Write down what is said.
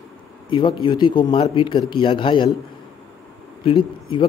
युवक युवती को मारपीट कर किया घायल। पीड़ित युवक।